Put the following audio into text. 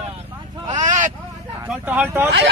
चल टहल टहल।